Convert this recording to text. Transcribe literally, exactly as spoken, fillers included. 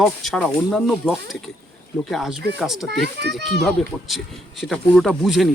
Block ছাড়া অন্যান্য block থেকে লোকে আসবে কাজটা দেখতে যে কিভাবে হচ্ছে, সেটা পুরোটা বুঝে নিতে।